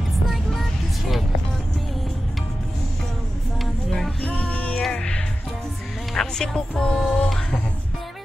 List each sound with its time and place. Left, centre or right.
0.3 s vehicle: centre
3.6 s a sound: centre
4.2 s music: left
6.1 s music: centre